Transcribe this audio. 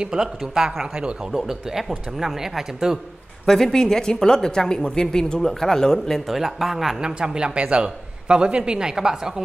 Plus của chúng ta có khả năng thay đổi khẩu độ được từ f1.5 đến f2.4. Về viên pin thì S9 Plus được trang bị một viên pin dung lượng khá là lớn, lên tới là 3500 mAh. Và với viên pin này các bạn sẽ có công